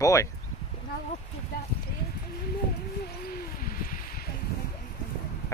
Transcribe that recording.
Boy.